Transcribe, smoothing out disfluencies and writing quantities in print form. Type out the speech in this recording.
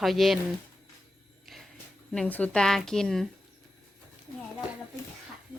ข้าวเย็น นึ่งสู่ตากิน ไงเราเป็นไข่